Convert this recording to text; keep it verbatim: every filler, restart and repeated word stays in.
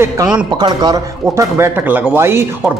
कान पकड़कर उठक बैठक लगवाई और।